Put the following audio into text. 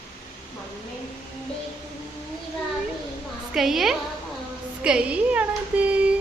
സ്കൈയേ, sky ആണത്.